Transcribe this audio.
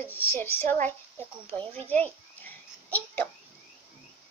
Deixar o seu like e acompanhe o vídeo aí. Então,